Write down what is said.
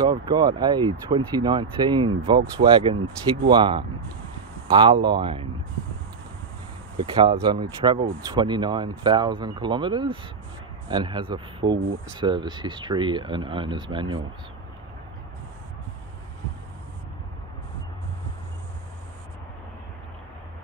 I've got a 2019 Volkswagen Tiguan R-Line. The car's only travelled 29,000 kilometres and has a full service history and owner's manuals.